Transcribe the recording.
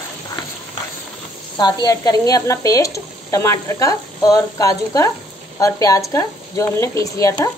साथ ही ऐड करेंगे अपना पेस्ट टमाटर का और काजू का और प्याज का जो हमने पीस लिया था।